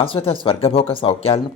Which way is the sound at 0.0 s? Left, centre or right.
Left.